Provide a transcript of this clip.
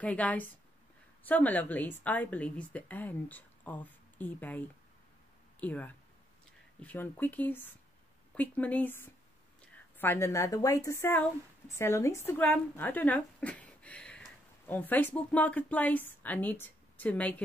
Okay guys, so my lovelies, I believe it's the end of eBay era. If you want quickies, quick monies, find another way to sell. Sell on Instagram, I don't know. On Facebook Marketplace. I need to make